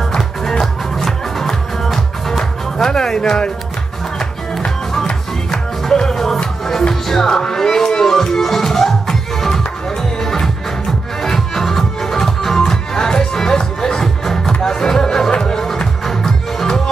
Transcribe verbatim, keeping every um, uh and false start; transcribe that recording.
Ana inay.